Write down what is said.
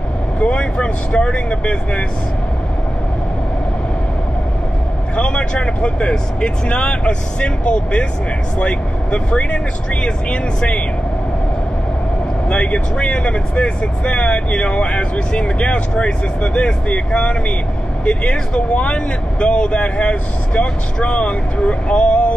Going from starting the business, how am I trying to put this? It's not a simple business. Like, the freight industry is insane. Like, it's random, it's this, it's that, you know, as we've seen the gas crisis, the this, the economy. It is the one, though, that has stuck strong through all